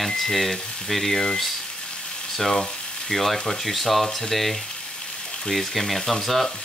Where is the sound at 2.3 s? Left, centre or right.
Centre.